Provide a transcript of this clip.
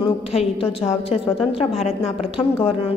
નિમણૂક થઈ? તો જવાબ છે સ્વતંત્ર ભારતના પ્રથમ ગવર્નર.